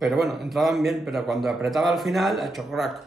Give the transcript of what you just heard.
Pero bueno, entraban bien, pero cuando apretaba al final, ha hecho crack.